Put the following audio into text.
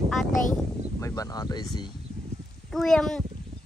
អត់ទេ។ មិនបានអត់អីស៊ី? គួយ។